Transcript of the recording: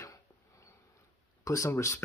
Put some respect.